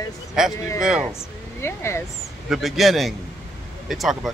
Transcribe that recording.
Ashleyville. Yes. The beginning. They talk about